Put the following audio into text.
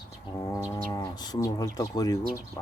숨을 헐떡거리고.